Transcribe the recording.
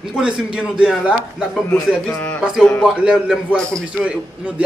M konnen si m gen nou 2 an la, n ap ban m bon sèvis, paske lè m voye al fè misyon, nou 2.